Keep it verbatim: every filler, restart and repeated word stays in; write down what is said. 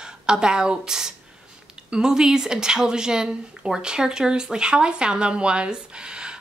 about movies and television or characters. Like how I found them was